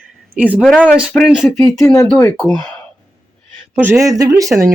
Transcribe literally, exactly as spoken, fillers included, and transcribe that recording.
І збиралась, в принципі, йти на дойку. Боже, я дивлюся на нього.